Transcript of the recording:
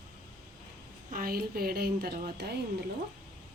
oil వేడైన తర్వాత ఇందులో